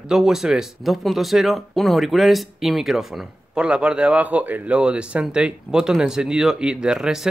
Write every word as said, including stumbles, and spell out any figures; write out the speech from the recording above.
Dos U S Bs dos punto cero, unos auriculares y micrófono. Por la parte de abajo, el logo de Sentey, botón de encendido y de reset.